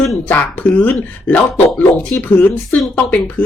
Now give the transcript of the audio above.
นจากพื้น แล้วตกลงที่พื้นซึ่งต้องเป็นพื้น